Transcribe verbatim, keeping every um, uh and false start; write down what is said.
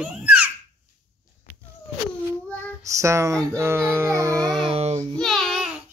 Sound of.